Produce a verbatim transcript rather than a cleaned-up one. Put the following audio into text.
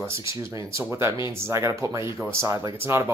Us, excuse me. And so what that means is I gotta put my ego aside. Like, it's not about